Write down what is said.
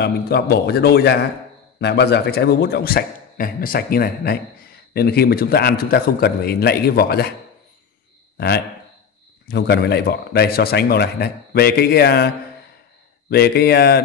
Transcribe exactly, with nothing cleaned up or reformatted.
Mình có bổ ra đôi ra là bao giờ cái trái bơ bút nó cũng sạch này, nó sạch như này đấy. Nên khi mà chúng ta ăn chúng ta không cần phải lạy cái vỏ ra. Đấy, không cần phải lạy vỏ. Đây, so sánh màu này đấy. Về cái, cái về cái.